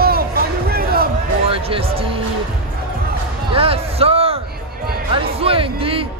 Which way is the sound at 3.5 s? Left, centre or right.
Centre.